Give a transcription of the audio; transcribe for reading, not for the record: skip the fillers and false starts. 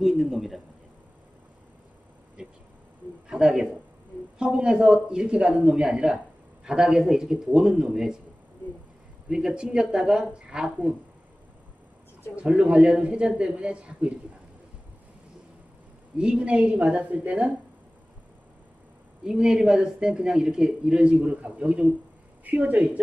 있는 놈이란 말이에요. 이렇게 바닥에서 허공에서 이렇게 가는 놈이 아니라 바닥에서 이렇게 도는 놈이에요 지금. 그러니까 튕겼다가 자꾸 절로 가려는 회전 때문에 자꾸 이렇게 가는 거예요. 2분의 1이 맞았을 때는 2분의 1이 맞았을 때는 그냥 이렇게 이런 식으로 가고 여기 좀 휘어져 있죠?